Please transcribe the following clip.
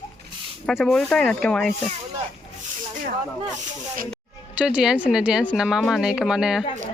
પાછો બોલતોય નથી કે હું આવીશ. જો જીએન્સ ને જીએન્સના મામાને કે મને.